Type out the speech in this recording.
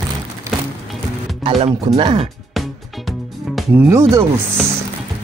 Alam ko na. Noodles!